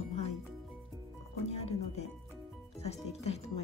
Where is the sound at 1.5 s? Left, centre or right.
Left.